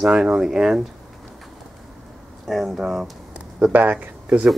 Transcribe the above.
Design on the end and the back, because it